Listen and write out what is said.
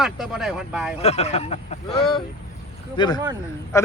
แต่บ่ได้ฮอดบายฮอดแขน คือบ่นอน อัน